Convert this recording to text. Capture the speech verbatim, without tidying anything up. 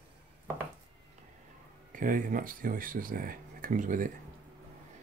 Okay, and that's the oysters there. That comes with it.